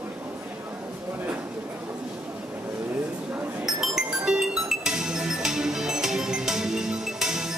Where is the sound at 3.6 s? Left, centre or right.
Centre.